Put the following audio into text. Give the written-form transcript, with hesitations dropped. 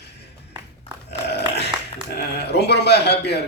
ரொம்ப ரொம்ப ஹாப்பியாக.